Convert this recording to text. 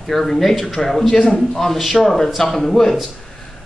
The Irving Nature Trail, which isn't on the shore, but it's up in the woods.